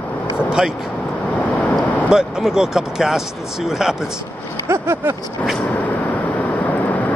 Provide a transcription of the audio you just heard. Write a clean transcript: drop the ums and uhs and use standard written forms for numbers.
For pike. But I'm gonna go a couple casts. Let's see what happens.